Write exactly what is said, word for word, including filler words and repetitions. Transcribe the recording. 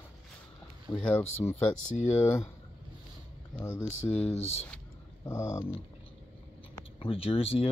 We have some Fatsia. Uh, this is um, Rodgersia.